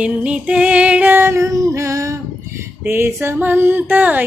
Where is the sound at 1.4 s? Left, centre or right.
Right.